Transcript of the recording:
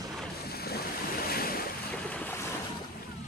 (no speech)